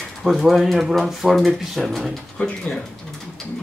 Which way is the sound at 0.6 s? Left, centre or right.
Centre.